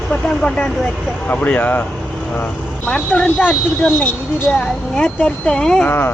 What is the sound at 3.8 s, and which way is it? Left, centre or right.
Speech, left.